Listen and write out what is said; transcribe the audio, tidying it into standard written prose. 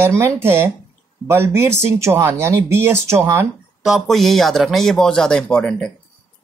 Chairman थे बलबीर सिंह चौहान यानी BS Chauhan. तो आपको ये याद रखना है, ये बहुत ज्यादा इंपॉर्टेंट है।